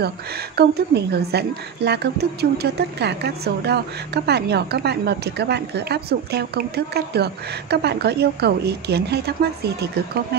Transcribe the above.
Công thức mình hướng dẫn là công thức chung cho tất cả các số đo. Các bạn nhỏ, các bạn mập thì các bạn cứ áp dụng theo công thức cắt được. Các bạn có yêu cầu ý kiến hay thắc mắc gì thì cứ comment.